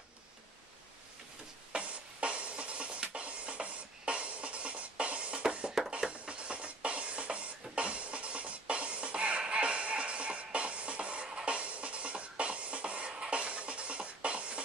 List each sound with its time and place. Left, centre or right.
1.7 s music: right